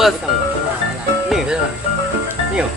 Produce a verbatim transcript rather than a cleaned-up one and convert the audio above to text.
Ni. Ni.